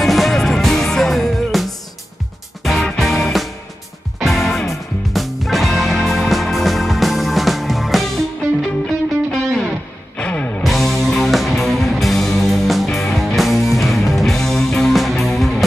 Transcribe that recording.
Yes, to pieces.